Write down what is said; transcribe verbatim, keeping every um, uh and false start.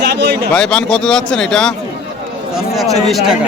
ভাই, পান কত যাচ্ছেন এটা? একশো বিশ টাকা।